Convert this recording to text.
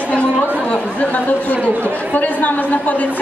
Морозиво з натурпродукту. Поряд з нами знаходиться.